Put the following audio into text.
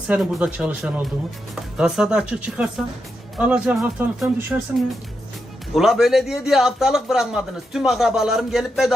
Senin burada çalışan olduğunu. Kasada açık çıkarsa alacağın haftalıktan düşersin ya. Ula böyle diye diye haftalık bırakmadınız. Tüm akrabalarım gelip bedava.